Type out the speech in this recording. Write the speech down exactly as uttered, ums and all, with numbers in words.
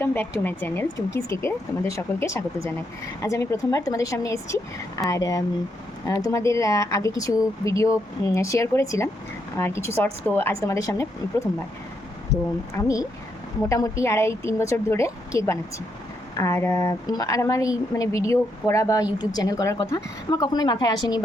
Welcome back to my channel Chumki's কেকে তোমাদের সকলকে স্বাগত জানাই। আজ আমি প্রথমবার তোমাদের সামনে এসেছি। আর তোমাদের আগে কিছু ভিডিও শেয়ার করেছিলাম আর কিছু শর্টস, তো আজ তোমাদের সামনে প্রথমবার। তো আমি মোটামুটি আড়াই তিন বছর ধরে কেক বানাচ্ছি। আর আর আমার এই মানে ভিডিও করা বা ইউটিউব চ্যানেল করার কথা আমার কখনোই মাথায় আসেনি।